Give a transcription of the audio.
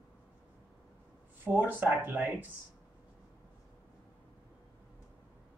Four satellites.